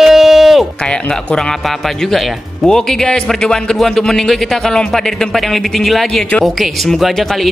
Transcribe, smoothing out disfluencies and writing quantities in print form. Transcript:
Kayak nggak kurang apa-apa juga ya. Oke guys, percobaan kedua untuk meninggoy, kita akan lompat dari tempat yang lebih tinggi lagi ya cuy. Oke, semoga aja kali